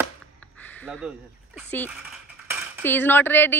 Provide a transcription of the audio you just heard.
ला दो इधर। She is not ready.